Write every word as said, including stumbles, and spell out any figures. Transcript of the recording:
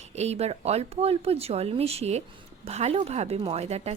এইবার অল্প অল্প জল মিশিয়ে ভালোভাবে ময়দাটা।